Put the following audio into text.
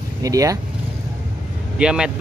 Ini dia. Dia matte.